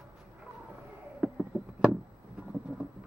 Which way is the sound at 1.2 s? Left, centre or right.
Centre.